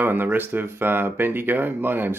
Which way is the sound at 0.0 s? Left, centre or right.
Right.